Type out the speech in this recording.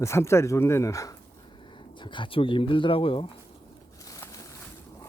3짜리 좋은 데는 참 같이 오기 힘들더라고요.